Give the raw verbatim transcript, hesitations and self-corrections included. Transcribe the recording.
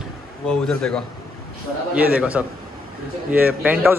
वो उधर देखो, ये देखो सब, ये पेंट हाउस।